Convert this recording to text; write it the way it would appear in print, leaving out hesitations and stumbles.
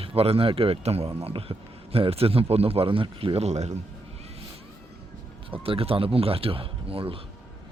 പറയുന്നതൊക്കെ വ്യക്തമാകുന്നുണ്ട്. നേരത്തെ ഒന്നും ഇപ്പോൾ ഒന്നും പറയുന്നത് ക്ലിയർ അല്ലായിരുന്നു. അത്രയ്ക്ക് തണുപ്പും കാറ്റുമോ മുകളിൽ.